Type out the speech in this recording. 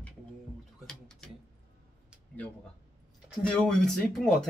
오, 누가 사 먹지? 여보가. 근데 여보 이거 진짜 이쁜 것 같아.